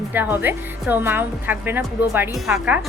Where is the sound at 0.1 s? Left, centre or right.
Centre.